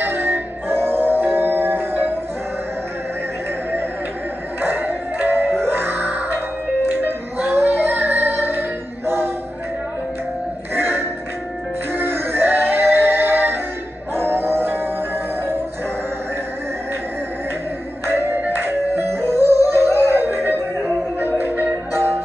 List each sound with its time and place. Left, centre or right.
0.0 s music: right
4.6 s music: right
7.4 s female singing: right
10.7 s music: right
18.0 s music: right